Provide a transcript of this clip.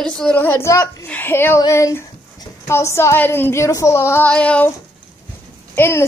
Just a little heads up, hailing outside in beautiful Ohio in the